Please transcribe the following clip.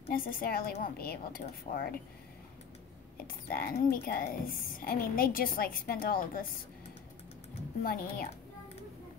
Necessarily won't be able to afford it then because, I mean, they just like spent all of this money.